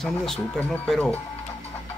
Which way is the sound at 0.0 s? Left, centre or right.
Centre.